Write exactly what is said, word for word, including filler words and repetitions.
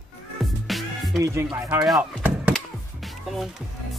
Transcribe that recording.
Give me a drink, mate. Hurry up. Come on.